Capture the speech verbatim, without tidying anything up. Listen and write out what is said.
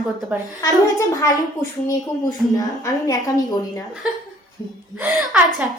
করতে পারে। আমি হচ্ছে ভালো পশু, নেকু পশু না, আমি ন্যাকামি করি না। আচ্ছা।